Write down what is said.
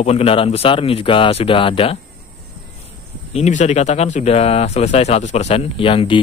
Maupun kendaraan besar ini juga sudah ada. Ini bisa dikatakan sudah selesai 100% yang di